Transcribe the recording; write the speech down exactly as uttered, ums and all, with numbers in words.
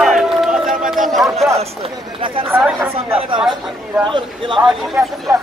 Azərbaycan xalqına qarışdı. Vətəni sevən insanlara qarışdı. Budur İlham Əliyev.